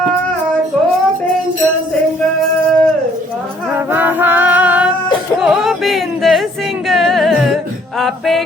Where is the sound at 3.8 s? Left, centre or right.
Centre.